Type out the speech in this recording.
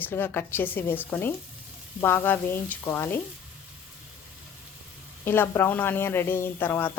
పీసులుగా cut చేసి వేసుకొని బాగా వేయించుకోవాలి. ఇలా brown onion ready అయిన తర్వాత.